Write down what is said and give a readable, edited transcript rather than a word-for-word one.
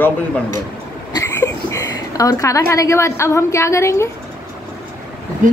और खाना खाने के बाद अब हम क्या करेंगे?